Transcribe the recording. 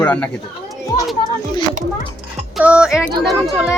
রান্না খেতে। তো এরা কিন্তু এখন চলে।